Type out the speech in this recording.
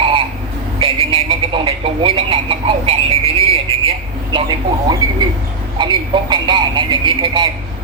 แต่ยังไงมันก็ต้องได้โอ้ยน้ำหนักมันเท่ากันเลยนี่อย่างเงี้ย เราได้พูดโอ้ยนี่อันนี้ชกกันได้นะอย่างนี้คล้ายๆ